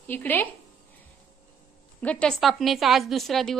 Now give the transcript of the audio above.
इकडे घटस्थापनेचा आज दुसरा दिवस.